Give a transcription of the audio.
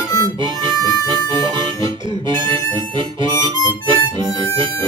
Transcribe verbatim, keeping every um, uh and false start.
(no speech)